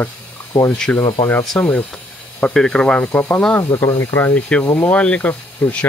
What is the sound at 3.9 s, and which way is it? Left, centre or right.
Speech, left.